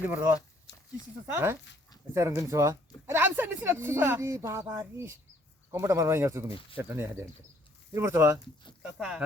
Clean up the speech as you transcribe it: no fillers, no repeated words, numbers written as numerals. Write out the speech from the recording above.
কি চাচা? হ্যাঁ, স্যার দিনছ। আরে আমি স্যার নিছি না চাচা। রে বাবা রে, কম্পিউটার মার গেছো তুমি সেটা নিয়ে হাঁটে হাঁটে কি করছো? চাচা।